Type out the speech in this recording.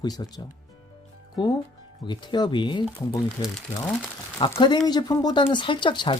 있었죠. 그리고 여기 태엽이 동봉이 되어 있고요. 아카데미 제품보다는 살짝 작은.